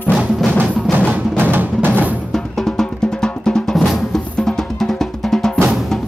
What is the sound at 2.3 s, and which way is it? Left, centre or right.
Drum, centre.